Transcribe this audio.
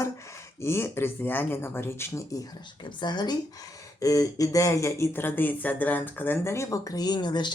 І різдвяні новорічні іграшки. Взагалі, ідея і традиція адвент-календарів в Україні лише